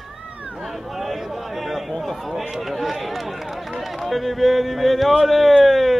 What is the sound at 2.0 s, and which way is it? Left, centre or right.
Run, centre.